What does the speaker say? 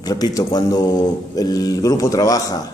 Repito, cuando el grupo trabaja.